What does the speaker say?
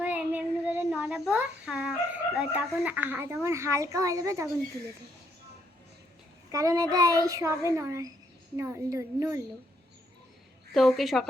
এমনি এমনি করে নড়াবো, তখন হালকা হয়ে যাবে, তখন তুলে দেবো। কারণ এটা এই সবে নড়লো। তো ওকে সকাল।